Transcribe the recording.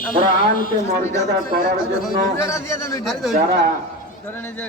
কোরআনকে মর্যাদা করার জন্য যারা।